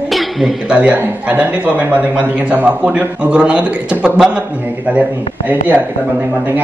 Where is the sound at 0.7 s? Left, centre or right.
Centre.